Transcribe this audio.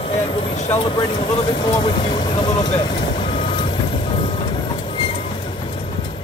And we'll be celebrating a little bit more with you in a little bit.